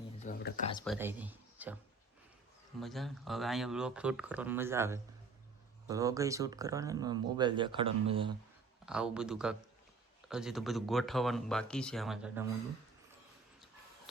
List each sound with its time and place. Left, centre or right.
0.3 s a sound: left
0.9 s speech: centre
2.8 s speech: centre; by 8.3 s right
8.9 s speech: centre